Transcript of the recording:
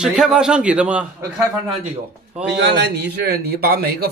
是开发商给的吗？开发商就有。原来你把每个。